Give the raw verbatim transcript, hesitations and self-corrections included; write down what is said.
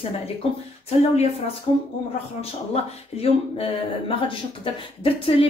السلام عليكم، تهلاو ليا في راسكم، ومرة أخرى ان شاء الله. اليوم آه، ما غاديش نقدر درت.